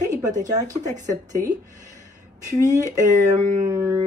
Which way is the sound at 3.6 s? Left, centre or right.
Centre.